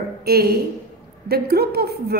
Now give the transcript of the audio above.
A, the group of